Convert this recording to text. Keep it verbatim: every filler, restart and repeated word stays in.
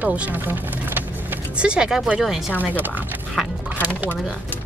豆沙跟红糖，吃起来该不会就很像那个吧？韩韩国那个。